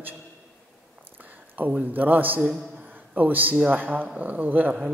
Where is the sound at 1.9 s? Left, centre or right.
Right.